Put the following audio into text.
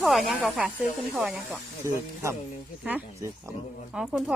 พ่อยังก่อนค่ะ ซื้อคุณพ่อยังก่อน ซื้อค ฮะ ำซื้อคำ อ๋อคุณพ่อ